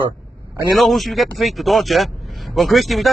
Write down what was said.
And you know who she would get the feet with, don't you? When Christy was